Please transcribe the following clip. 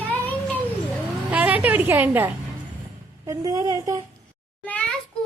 Karate പഠിക്കാനുണ്ടാ? എന്ത് karate?